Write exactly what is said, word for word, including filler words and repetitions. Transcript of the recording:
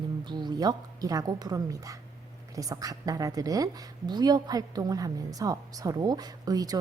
무역이라고 부릅니다. 그래서 각 나라들은 무역 활동을 하면서 서로 의존.